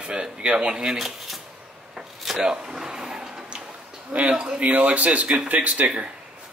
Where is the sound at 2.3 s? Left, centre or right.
Centre.